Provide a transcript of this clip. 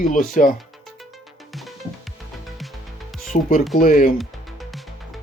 Суперклеєм.